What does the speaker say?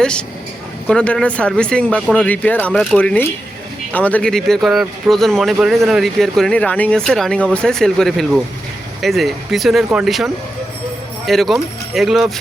কোনো ধরনের সার্ভিসিং বা কোনো রিপেয়ার আমরা করিনি, আমাদেরকে রিপেয়ার করার প্রয়োজন মনে পড়েনি, যেন রিপেয়ার করিনি। রানিং এসে রানিং অবস্থায় সেল করে ফেলবো। এই যে পিছনের কন্ডিশন এরকম, এগুলো।